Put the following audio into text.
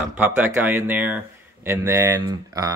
Pop that guy in there, and then